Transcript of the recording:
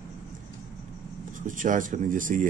तो उसको चार्ज करने जैसे ये।